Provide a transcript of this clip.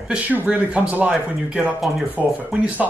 This shoe really comes alive when you get up on your forefoot. When you start